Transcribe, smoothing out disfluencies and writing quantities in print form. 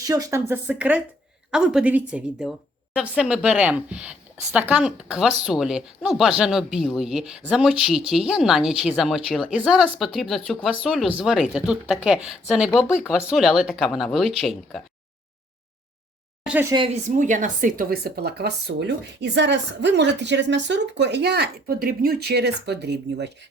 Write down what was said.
Що ж там за секрет? А ви подивіться відео. За все ми беремо стакан квасолі, ну, бажано білої, замочіть її. Я на ніч її замочила. І зараз потрібно цю квасолю зварити. Тут таке, це не боби, квасоля, але така вона величенька. Перше, що я візьму, я на сито висипала квасолю. І зараз ви можете через м'ясорубку, я подрібню через подрібнювач.